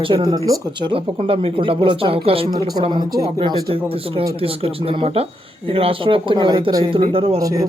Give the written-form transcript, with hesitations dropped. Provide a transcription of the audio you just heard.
చేయనున్నట్లు తీసుకొచ్చారు. తప్పకుండా మీకు డబ్బులు వచ్చే అవకాశం ఉన్నట్లు కూడా మనకు అప్డేట్ అయితే తీసుకొచ్చిందనమాట. ఇక రాష్ట్ర వ్యాప్తంగా ఎవరైతే రైతులు ఉంటారో వారందరూ.